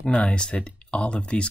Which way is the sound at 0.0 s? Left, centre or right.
Left.